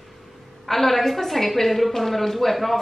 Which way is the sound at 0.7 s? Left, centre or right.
Centre.